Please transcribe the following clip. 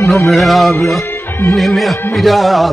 No me hablas ni me has mirado.